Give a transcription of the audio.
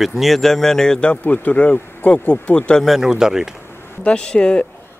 Nije da je mene jedan put, koliko puta je mene udarilo. Baš je.